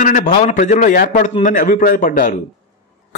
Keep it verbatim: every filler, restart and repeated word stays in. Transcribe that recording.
భావన ప్రజల్లో ఏర్పడుతుందని అభిప్రాయపడ్డారు.